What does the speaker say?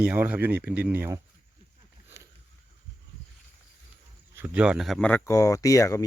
นียวนะครับอยู่นี่เป็นดินเหนียว สุดยอดนะครับมะละกอเตี้ยก็มี